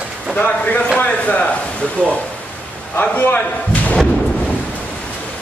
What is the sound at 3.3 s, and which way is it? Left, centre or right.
Speech, left.